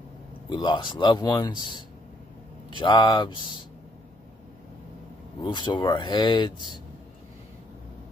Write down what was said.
We lost loved ones, jobs, roofs over our heads.